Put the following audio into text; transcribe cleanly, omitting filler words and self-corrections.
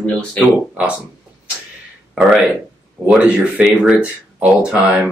Real estate. Cool. Awesome. All right. What is your favorite all-time